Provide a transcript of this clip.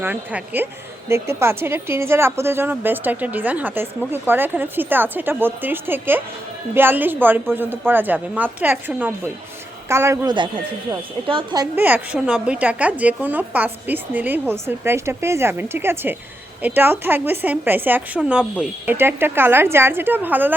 থাকে দেখতে পাচ্ছি। এটা টিনেজার আপুদের জন্য বেস্ট একটা ডিজাইন, হাতে স্মোকি করা, এখানে ফিতা আছে। এটা 32 থেকে 42 বডি পর্যন্ত পরা যাবে, মাত্র 190। কালারগুলো দেখাচ্ছি ভিউয়ার্স, এটাও থাকবে 190 টাকা। যে কোনো 5 পিস নিলেই হোলসেল প্রাইসটা পেয়ে যাবেন, ঠিক আছে। এটাও থাকবে সেম প্রাইস 190। এটা একটা কালার, যার যেটা ভালো।